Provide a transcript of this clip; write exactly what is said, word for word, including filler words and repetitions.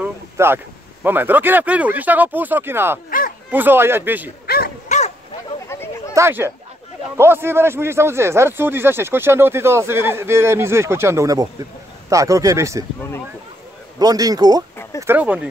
Tak, moment, Rokin je v klidu, když tak ho pust, Rokina. Pust ho, ať, ať běží. Takže, koho si vybereš, můžeš samozřejmě z herců, když začneš kočandou, ty to zase vyremízuješ kočandou, nebo... Tak, Roky, běž si. Blondýnku. Blondýnku? Kterou blondýnku?